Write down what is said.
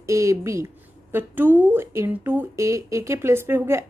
AB, तो 2 into ए, ए के place पे हो गया।